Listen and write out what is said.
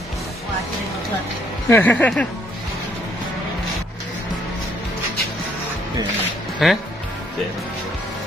Hah?